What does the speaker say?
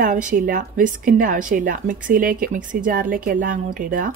ആവശ്യമില്ല, വിസ്കിന്റെ ആവശ്യമില്ല. മിക്സി ജാറിലേക്ക് എല്ലാം അങ്ങോട്ട് ഇടുക.